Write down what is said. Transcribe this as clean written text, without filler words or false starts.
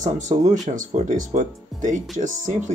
Some solutions for this, but they just simply